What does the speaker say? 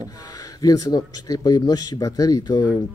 Więc no, przy tej pojemności baterii to